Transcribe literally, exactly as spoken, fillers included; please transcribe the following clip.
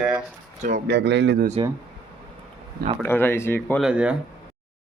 જો બેગ લઈ લીધું છે, આપણે જઈએ છીએ કોલેજે.